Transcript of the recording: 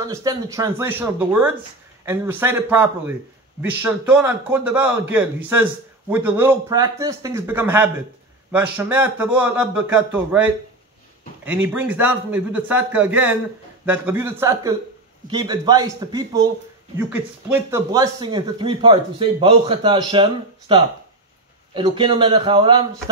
Understand the translation of the words and recite it properly. Vishalton al kol davar hargel. He says, with a little practice, things become habit. V'hashomea tavo alav birkat tov, right? And he brings down from Rabbi Yehuda Tzadka again, that Rabbi Yehuda Tzadka gave advice to people, you could split the blessing into three parts. You say, Baruch atah Hashem, stop. Elokeinu melech haolam, stop.